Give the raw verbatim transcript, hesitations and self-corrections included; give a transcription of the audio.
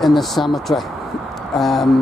In the cemetery. Um,